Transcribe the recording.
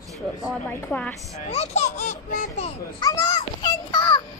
By my class. Look at it, ribbon. I know.